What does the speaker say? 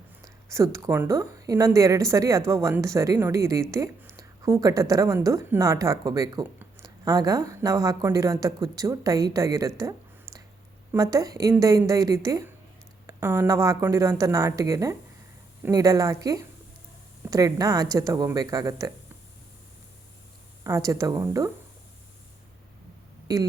ಸುತ್ತಕೊಂಡು ಇನ್ನೊಂದು ಎರಡು ಸರಿ ಅಥವಾ ಒಂದು ಸರಿ ನೋಡಿ ಈ ರೀತಿ ಹೂ ಕಟ್ಟೋ ಥರ ಒಂದು ನಾಟ್ ಹಾಕ್ಕೋಬೇಕು. ಆಗ ನಾವು ಹಾಕ್ಕೊಂಡಿರೋಂಥ ಕುಚ್ಚು ಟೈಟಾಗಿರುತ್ತೆ. ಮತ್ತು ಹಿಂದೆಯಿಂದ ಈ ರೀತಿ ನಾವು ಹಾಕ್ಕೊಂಡಿರೋಂಥ ನಾಟಿಗೆ ನೀಡಲ್ ಹಾಕಿ ಥ್ರೆಡ್ನ ಆಚೆ ತೊಗೊಬೇಕಾಗತ್ತೆ. ಆಚೆ ತಗೊಂಡು ಇಲ್ಲಿ.